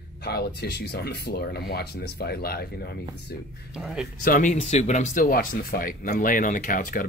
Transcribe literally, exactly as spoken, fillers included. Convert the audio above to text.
Pile of tissues on the floor, and I'm watching this fight live. You know, I'm eating soup. All right. So I'm eating soup, but I'm still watching the fight, and I'm laying on the couch, got a